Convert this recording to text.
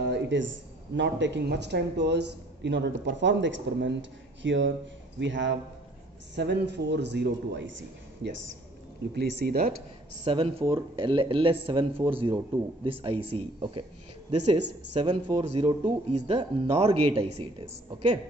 It is not taking much time to us in order to perform the experiment. Here we have 7402 IC. Yes, you please see that 74 LS7402, this IC. Okay, this is 7402 is the NOR gate IC it is. Okay.